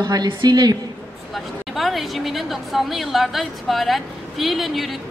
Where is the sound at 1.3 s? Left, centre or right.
Centre.